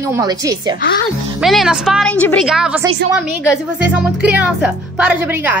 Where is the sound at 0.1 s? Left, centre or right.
Centre.